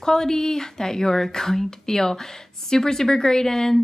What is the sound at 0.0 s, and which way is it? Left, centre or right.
A woman's voice, centre.